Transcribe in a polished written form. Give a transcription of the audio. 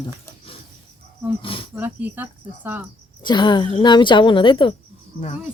ওরা কি খাচ্ছে? চা। চা না, আমি চাবো না, তাই তো? না।